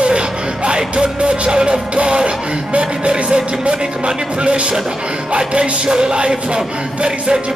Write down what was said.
I don't know, child of God. Maybe there is a demonic manipulation against your life. There is a